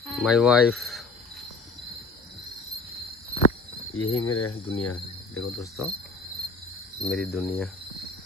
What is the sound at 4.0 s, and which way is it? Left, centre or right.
Cricket, left.